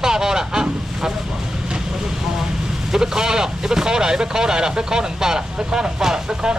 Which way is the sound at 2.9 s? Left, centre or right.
Centre.